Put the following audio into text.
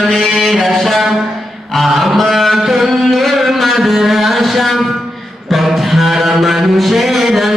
আশা আমাতুন্নুর মাদ্রাসা, পথহারা মানুষের।